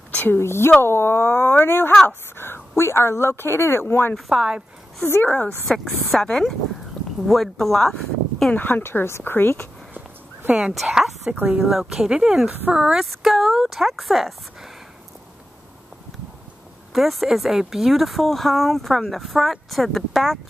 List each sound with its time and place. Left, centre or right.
0.1 s a sound: left
0.4 s a woman's voice: left
4.3 s speech: centre
5.0 s a woman's voice: left
5.7 s speech: centre
8.5 s a woman's voice: left
10.5 s speech: centre
11.3 s speech: centre
11.6 s speech: centre
13.0 s speech: centre
16.9 s speech: centre